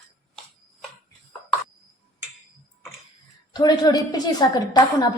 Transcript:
थोडी थोडी पिठी साखर टाकून आपल्या.